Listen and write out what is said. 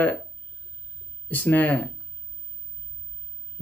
इसने।